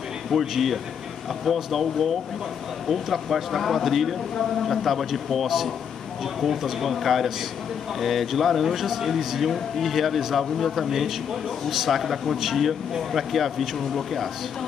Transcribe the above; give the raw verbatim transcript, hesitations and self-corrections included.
por dia. Após dar o golpe, outra parte da quadrilha já estava de posse de contas bancárias é, de laranjas, eles iam e realizavam imediatamente o saque da quantia para que a vítima não bloqueasse.